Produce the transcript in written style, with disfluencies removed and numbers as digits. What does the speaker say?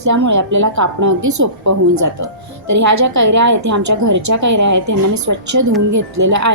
असल्यामुळे आपल्याला कापणं अगदी सोपं होऊन जातं. तर ह्या ज्या कैऱ्या आहेत, ह्या आमच्या घरच्या कैऱ्या आहेत, त्यांना मी स्वच्छ धुवून घेतलेलं आहे.